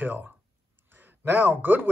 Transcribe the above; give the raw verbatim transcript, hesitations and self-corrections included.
Hill. Now, Goodwill.